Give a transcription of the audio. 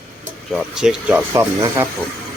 จอดเช็คจอดซ่อมนะครับผม